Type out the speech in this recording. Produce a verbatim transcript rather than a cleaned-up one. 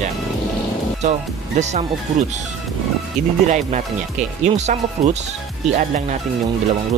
So, the sum of roots. I-derive natin yan. Okay, yung sum of roots, i-add lang natin yung dalawang roots.